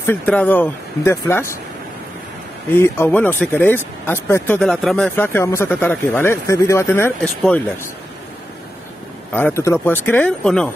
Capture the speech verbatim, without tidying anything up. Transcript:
Filtrado de Flash y, o bueno, si queréis, aspectos de la trama de Flash que vamos a tratar aquí, ¿vale? Este vídeo va a tener spoilers. Ahora tú te lo puedes creer o no.